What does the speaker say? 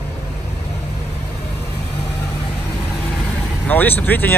Но вот здесь вот, видите,